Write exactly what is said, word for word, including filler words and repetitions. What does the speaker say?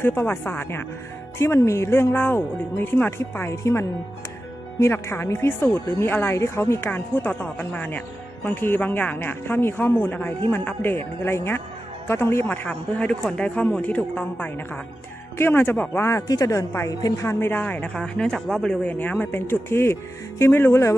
คือประวัติศาสตร์เนี่ยที่มันมีเรื่องเล่าหรือมีที่มาที่ไปที่มัน มีหลักฐานมีพิสูจน์หรือมีอะไรที่เขามีการพูดต่อๆกันมาเนี่ยบางทีบางอย่างเนี่ยถ้ามีข้อมูลอะไรที่มันอัปเดตหรืออะไรอย่างเงี้ยก็ต้องรีบมาทำเพื่อให้ทุกคนได้ข้อมูลที่ถูกต้องไปนะคะกี้กำลังจะบอกว่ากี้จะเดินไปเพ่นพ่านไม่ได้นะคะเนื่องจากว่าบริเวณนี้มันเป็นจุดที่กี้ไม่รู้เลย